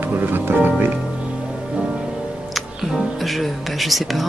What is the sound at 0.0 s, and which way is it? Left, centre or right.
Music, right.